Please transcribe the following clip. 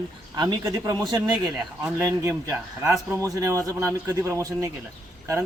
आम्ही कधी प्रमोशन नाही केल्या ऑनलाईन गेमच्या. रास प्रमोशन यावाचं, पण आम्ही कधी प्रमोशन नाही केलं, कारण.